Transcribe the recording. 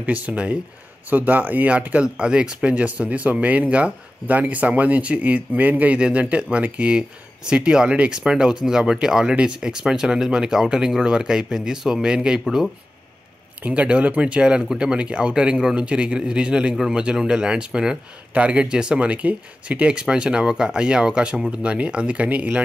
కనిపిస్తున్నాయి. సో ఈ ఆర్టికల్ అదే ఎక్స్ప్లెయిన్ చేస్తుంది. సో మెయిన్గా దానికి సంబంధించి ఈ మెయిన్గా ఇది ఏంటంటే మనకి city already expand అవుతుంది కాబట్టి ఆల్రెడీ ఎక్స్పాన్షన్ అనేది మనకి outer ring road వరకు అయిపోయింది. సో మెయిన్గా ఇప్పుడు ఇంకా డెవలప్మెంట్ చేయాలనుకుంటే మనకి outer ring road నుంచి regional ring road మధ్యలో ఉండే ల్యాండ్స్ పైన టార్గెట్ చేస్తే మనకి సిటీ ఎక్స్పాన్షన్ అయ్యే అవకాశం ఉంటుందని, అందుకని.